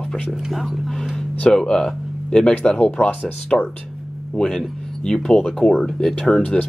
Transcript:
So it makes that whole process start when you pull the cord. It turns this